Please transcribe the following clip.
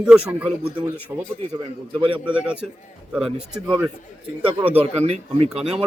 কেন্দ্রীয় সংখ্যালঘু বুদ্ধিমঞ্চের সভাপতি হিসেবে আমি বলতে পারি আপনাদের কাছে, তারা নিশ্চিতভাবে চিন্তা করার দরকার নেই। আমি কানে আমার।